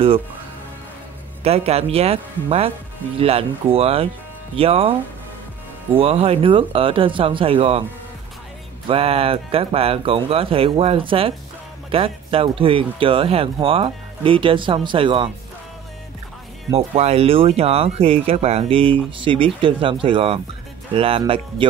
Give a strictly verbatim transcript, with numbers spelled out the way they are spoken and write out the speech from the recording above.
Được cái cảm giác mát lạnh của gió, của hơi nước ở trên sông Sài Gòn. Và các bạn cũng có thể quan sát các tàu thuyền chở hàng hóa đi trên sông Sài Gòn. Một vài lưu ý nhỏ khi các bạn đi xe buýt trên sông Sài Gòn là mặc dù.